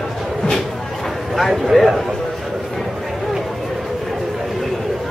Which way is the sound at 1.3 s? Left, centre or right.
Centre.